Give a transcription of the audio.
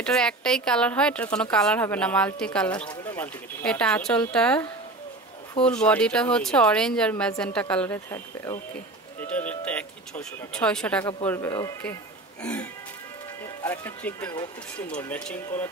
এটার একটাই কালার হয়, এটার কোনো কালার হবে না, মাল্টি কালার। এটা আঁচলটা, ফুল বডিটা হচ্ছে অরেঞ্জ আর ম্যাজেন্টা কালারে থাকবে। ওকে, এটা রেটটা একই 600 টাকা। 600 টাকা পড়বে। ওকে, আরেকটা চেক দেখাবো, খুব সুন্দর ম্যাচিং করা।